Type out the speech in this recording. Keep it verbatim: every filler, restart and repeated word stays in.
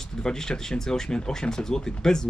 dwadzieścia tysięcy osiemset złotych bez.